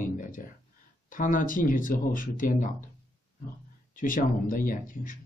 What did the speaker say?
在这样，它呢进去之后是颠倒的啊，就像我们的眼睛似的。